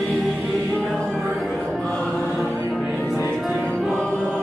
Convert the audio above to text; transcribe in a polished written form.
No work of mine may take you.